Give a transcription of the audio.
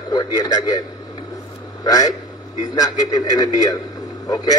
Court date again. Right? He's not getting any bail. Okay?